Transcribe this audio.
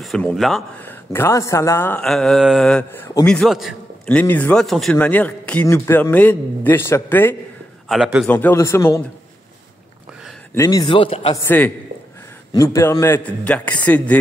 Ce monde-là, grâce aux mitzvot. Les mitzvot sont une manière qui nous permet d'échapper à la pesanteur de ce monde. Les mitzvot assez nous permettent d'accéder.